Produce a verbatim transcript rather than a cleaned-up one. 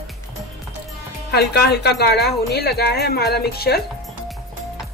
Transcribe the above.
हल्का हल्का गाढ़ा होने लगा है हमारा मिक्सचर।